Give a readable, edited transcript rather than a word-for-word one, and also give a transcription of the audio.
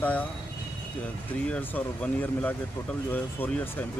आया 3 इयर्स और 1 ईयर मिला के टोटल जो है 4 इयर्स का।